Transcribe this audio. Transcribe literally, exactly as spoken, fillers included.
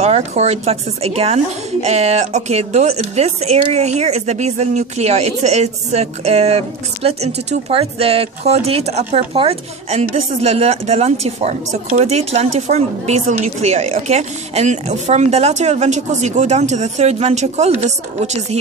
Are choroid plexus again. Uh, okay, this area here is the basal nuclei. It's it's uh, uh, split into two parts, the caudate upper part, and this is the, the lentiform. So caudate, lentiform, basal nuclei. Okay, and from the lateral ventricles you go down to the third ventricle, this which is here.